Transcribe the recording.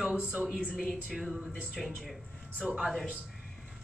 So easily to the stranger, so others.